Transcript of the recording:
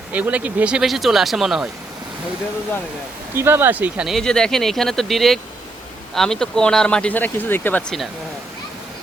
এগুলো কি ভেসে ভেসে চলে আসে মনে হয়? ওইটা তো জানি না। কিভাবে আসে এখানে? এই যে দেখেন, এখানে তো ডিরেক্ট আমি তো কোন আর মাটি ছাড়া কিছু দেখতে পাচ্ছি না। হ্যাঁ।